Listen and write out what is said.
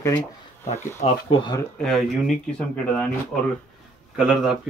करें ताकि आपको हर यूनिक किस्म के डिज़ाइनिंग और कलर आपके।